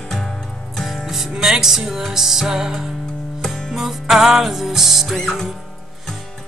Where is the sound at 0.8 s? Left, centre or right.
Centre.